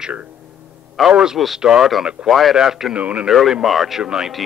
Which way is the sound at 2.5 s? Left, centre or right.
Centre.